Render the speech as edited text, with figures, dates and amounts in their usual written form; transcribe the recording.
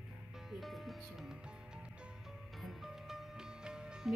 का एक ही क्षण था। धन्यवाद।